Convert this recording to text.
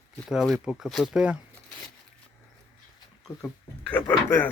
Питали по КПП. КПП.